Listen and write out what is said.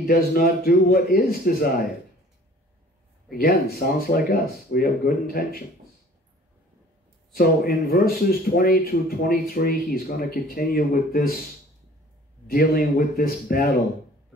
Does not do what is desired. Again, sounds like us. We have good intentions. So in verses 20 to 23, he's going to continue with this, dealing with this battle.